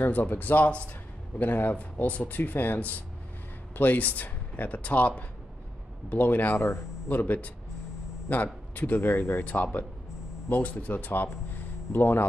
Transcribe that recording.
Terms of exhaust, we're going to have also two fans placed at the top, blowing out a little bit, not to the very, very top, but mostly to the top, blowing out.